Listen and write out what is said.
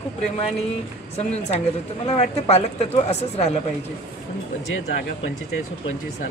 खूप प्रेमाने समजून सांगत होतं. मला वाटतं पालकतत्व असंच राहिलं पाहिजे. पण जे जागा 45 25.